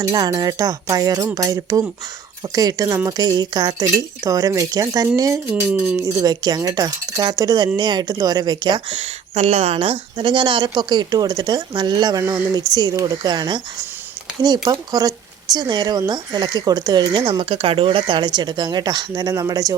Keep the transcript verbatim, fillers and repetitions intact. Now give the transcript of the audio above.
നല്ലതാണ് കേട്ടോ. പയറും പരിപ്പും ഒക്കെ ഇട്ട് നമുക്ക് ഈ കാത്തൊലി തോരൻ വയ്ക്കാം. തന്നെ ഇത് വയ്ക്കാം കേട്ടോ. കാത്തൊലി തന്നെയായിട്ടും തോരൻ വയ്ക്കാം, നല്ലതാണ്. എന്നിട്ട് ഞാൻ അരപ്പൊക്കെ ഇട്ട് കൊടുത്തിട്ട് നല്ലവണ്ണം ഒന്ന് മിക്സ് ചെയ്ത് കൊടുക്കുകയാണ്. ഇനിയിപ്പം കുറച്ച് നേരം ഒന്ന് ഇളക്കി കൊടുത്തു കഴിഞ്ഞാൽ നമുക്ക് കടുകൂടെ താളിച്ചെടുക്കാം കേട്ടോ. അന്നേരം നമ്മുടെ.